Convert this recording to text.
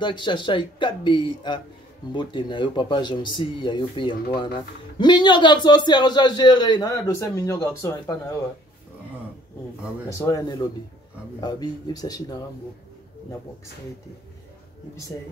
Chacha Ikabe, mbote na yo papa Jonsi, ya yo mpe yango wana. Mignon garçon Serge Géré na dossier mignon garçon epa na yo. Nasola ya nelobi abi yebisa China Rambo nabwakisa ye te, yebisa ye.